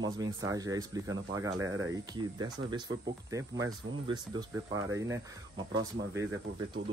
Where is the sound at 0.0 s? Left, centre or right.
Centre.